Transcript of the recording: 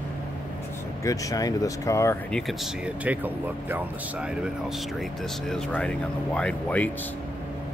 It's a good shine to this car, and you can see it. Take a look down the side of it, how straight this is riding on the wide whites.